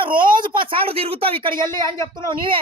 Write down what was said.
రోజు 10 సార్లు తిరుగుతావు ఇక్కడికి వెళ్ళి అని చెప్తున్నావు నీవే.